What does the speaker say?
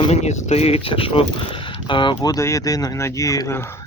Мені здається, що буде єдиною надією.